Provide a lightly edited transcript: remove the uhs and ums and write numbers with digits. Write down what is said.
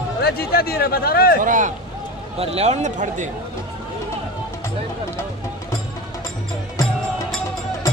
अरे जीता दी रे बता रे। थोड़ा भर ले और न फड़ दे।